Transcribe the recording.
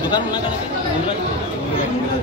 ଦୋକାନ ନାଁ କାଣା କି?